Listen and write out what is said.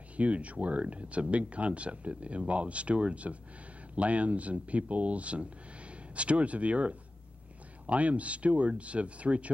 Huge word. It's a big concept. It involves stewards of lands and peoples and stewards of the earth. I am stewards of three children.